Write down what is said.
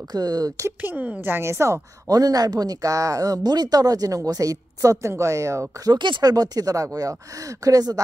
그 키핑장에서 어느 날 보니까 물이 떨어지는 곳에 있었던 거예요. 그렇게 잘 버티더라고요. 그래서.